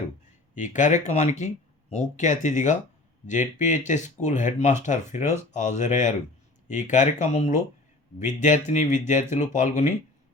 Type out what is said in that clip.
ఈ కార్యక్రమానికి ముఖ్య అతిథిగా ZPHS school head master Firoz హాజరయ్యారు. ఈ కార్యక్రమంలో విద్యార్థిని విద్యార్థులు పాల్గొని.